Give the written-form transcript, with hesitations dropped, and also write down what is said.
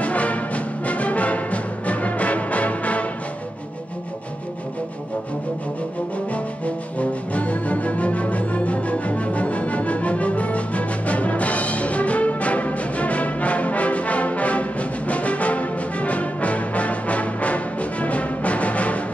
(no speech)